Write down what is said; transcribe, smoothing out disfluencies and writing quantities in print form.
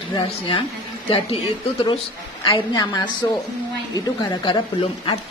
Derasnya, jadi itu terus airnya masuk. Itu gara-gara belum.